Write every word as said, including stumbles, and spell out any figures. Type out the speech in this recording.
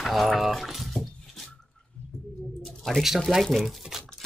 Uh, Addiction of Lightning.